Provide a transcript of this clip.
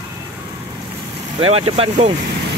Lewat depan, Kung.